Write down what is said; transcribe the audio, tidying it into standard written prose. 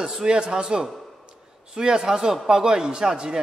输液参数，输液参数包括以下几点。